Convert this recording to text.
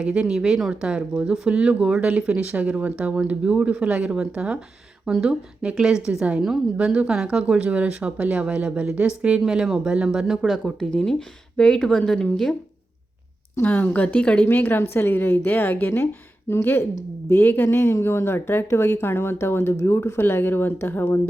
ಆಗಿದೆ. ನೀವೇ ನೋಡ್ತಾ ಇರ್ಬೋದು, ಫುಲ್ಲು ಗೋಲ್ಡಲ್ಲಿ ಫಿನಿಶ್ ಆಗಿರುವಂತಹ ಒಂದು ಬ್ಯೂಟಿಫುಲ್ ಆಗಿರುವಂತಹ ಒಂದು ನೆಕ್ಲೆಸ್ ಡಿಸೈನು ಬಂದು ಕನಕ ಗೋಲ್ಡ್ ಜ್ಯುವೆಲರಿ ಶಾಪಲ್ಲಿ ಅವೈಲಬಲ್ ಇದೆ. ಸ್ಕ್ರೀನ್ ಮೇಲೆ ಮೊಬೈಲ್ ನಂಬರ್ನು ಕೂಡ ಕೊಟ್ಟಿದ್ದೀನಿ. ವೆಯ್ಟ್ ಬಂದು ನಿಮಗೆ ಅತಿ ಕಡಿಮೆ ಗ್ರಾಮ್ಸಲ್ಲಿ ಇದೆ. ಹಾಗೆಯೇ ನಿಮಗೆ ಬೇಗನೆ ನಿಮಗೆ ಒಂದು ಅಟ್ರಾಕ್ಟಿವ್ ಆಗಿ ಕಾಣುವಂಥ ಒಂದು ಬ್ಯೂಟಿಫುಲ್ ಆಗಿರುವಂತಹ ಒಂದು.